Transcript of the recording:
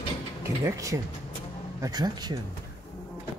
Connection. Attraction.